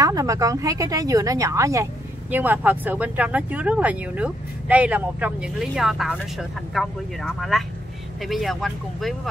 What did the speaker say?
Nên mà con thấy cái trái dừa nó nhỏ vậy, nhưng mà thật sự bên trong nó chứa rất là nhiều nước. Đây là một trong những lý do tạo nên sự thành công của dừa đỏ Mã Lai. Thì bây giờ Oanh cùng với quý bà